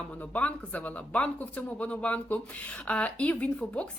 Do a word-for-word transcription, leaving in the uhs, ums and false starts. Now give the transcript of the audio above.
Монобанк, завела банку в цьому монобанку. І в інфобоксі.